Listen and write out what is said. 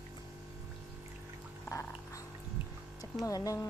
จักมื้อหนึ่ง